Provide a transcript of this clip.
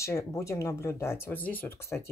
Будем наблюдать. Вот здесь вот, кстати,